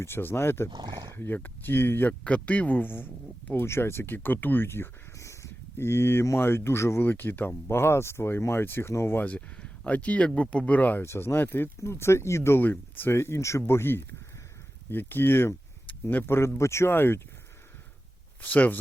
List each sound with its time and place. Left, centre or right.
0.0 s speech: left
0.7 s speech: right
1.1 s speech: left
2.2 s speech: centre; by 4.9 s left
5.1 s a sound: left
5.7 s speech: left
9.2 s speech: centre
11.0 s speech: left
11.8 s speech: left
18.4 s speech: left